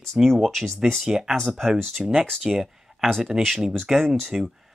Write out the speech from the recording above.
Its new watches this year as opposed to next year, as it initially was going to.